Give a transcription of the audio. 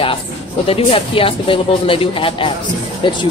But they do have kiosks available and they do have apps that you